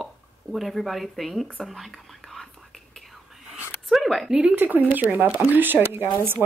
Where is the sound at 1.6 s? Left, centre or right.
Centre.